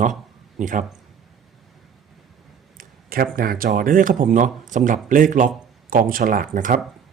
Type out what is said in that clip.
เนาะนี่ครับ แคปหน้าจอได้เลยครับผมเนาะสำหรับเลขล็อกกองฉลากนะครับ